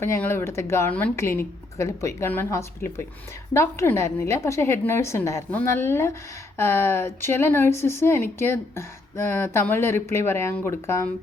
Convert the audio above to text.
അപ്പം ഞങ്ങൾ ഇവിടുത്തെ ഗവൺമെൻറ് ക്ലിനിക്കിൽ പോയി, ഗവൺമെൻറ് ഹോസ്പിറ്റലിൽ പോയി. ഡോക്ടർ ഉണ്ടായിരുന്നില്ല, പക്ഷേ ഹെഡ് നേഴ്സ് ഉണ്ടായിരുന്നു. നല്ല ചില നേഴ്സസ് എനിക്ക് തമിഴിൽ റിപ്ലൈ പറയാൻ കൊടുക്കാം.